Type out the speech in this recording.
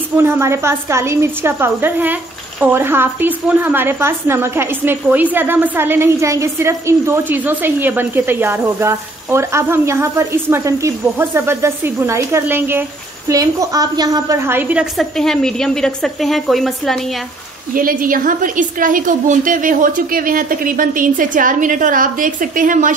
Spoon हमारे पास काली मिर्च का पाउडर है और हाफ टी स्पून हमारे पास नमक है। इसमें कोई ज़्यादा मसाले नहीं जाएंगे, सिर्फ इन दो चीज़ों से ही ये बन के तैयार होगा। और अब हम यहाँ पर इस मटन की बहुत ज़बरदस्त सी भुनाई कर लेंगे। फ्लेम को आप यहाँ पर हाई भी रख सकते हैं, मीडियम भी रख सकते हैं, कोई मसला नहीं है। ये ले जी, यहाँ पर इस कढ़ाई को भूनते हुए हो चुके हुए हैं तकरीबन 3 से 4 मिनट और आप देख सकते हैं।